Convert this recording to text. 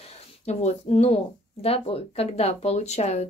Вот. Но, да, когда получают